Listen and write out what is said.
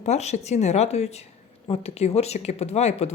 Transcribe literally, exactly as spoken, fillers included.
Перше, ціни радують. От такі горщики по два і по